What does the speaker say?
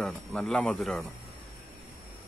നല്ല മധുരമാണ്.